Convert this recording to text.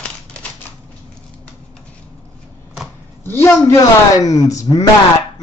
Young Guns, Matt